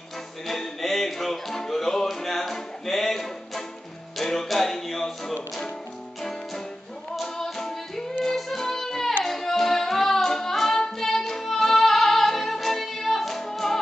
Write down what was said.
Dicen el negro, llorona, negro, pero cariñoso. Todos me dicen el negro, llorona, negro, pero cariñoso.